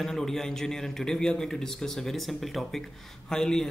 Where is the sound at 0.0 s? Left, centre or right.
Centre.